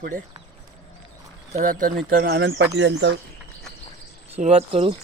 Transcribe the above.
पुढे. चला तर मित्रांनो, आनंद पाटील यांचा सुरुवात करू.